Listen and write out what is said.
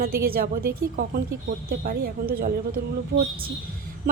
দিকে যাব, দেখি কখন কি করতে পারি। এখন তো জলের বোতলগুলো ভরছি।